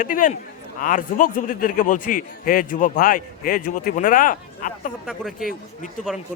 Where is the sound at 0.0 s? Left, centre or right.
Left.